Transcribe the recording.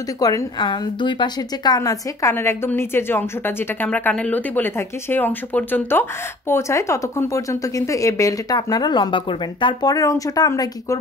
যদি করেন দুই পাশের যে কান আছে, কানের একদম নিচের যে অংশটা যেটাকে আমরা কানের লতি বলে থাকি, সেই অংশ পর্যন্ত পৌঁছায় ততক্ষণ পর্যন্ত কিন্তু এই বেল্টটা আপনারা লম্বা করবেন। তারপরের অংশটা আমরা কি করব,